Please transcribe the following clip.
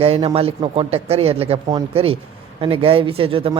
ગાયના માલિકનો કોન્ટેક્ટ કરી, એટલે કે ફોન કરી અને ગાય વિશે જો તમારે.